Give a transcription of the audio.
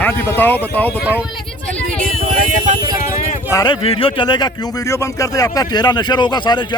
हाँ जी, बताओ बताओ बताओ। वीडियो थोड़ा सा बंद कर दो। अरे वीडियो चलेगा, क्यों वीडियो बंद कर दे? आपका चेहरा नशर होगा सारे।